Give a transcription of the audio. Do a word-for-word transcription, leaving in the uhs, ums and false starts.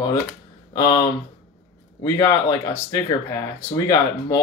About it. Um, we got like a sticker pack. So we got